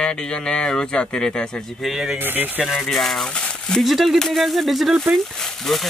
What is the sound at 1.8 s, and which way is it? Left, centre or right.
Speech, centre.